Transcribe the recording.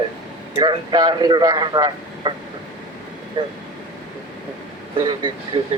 2 ஆண்டுகளாக.